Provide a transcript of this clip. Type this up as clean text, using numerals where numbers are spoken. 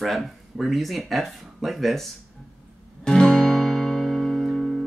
Fret. We're going to be using an F like this.